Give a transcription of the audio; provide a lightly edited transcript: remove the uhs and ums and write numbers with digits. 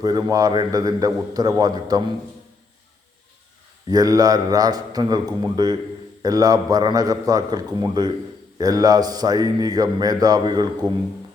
പെരുമാറേണ്ടതിന്റെ ഉത്തരവാദിത്തം എല്ലാ രാഷ്ട്രങ്ങൾക്കുമുണ്ട്, എല്ലാ ഭരണകർത്താക്കൾക്കുമുണ്ട്, എല്ലാ സൈനിക മേധാവികൾക്കും.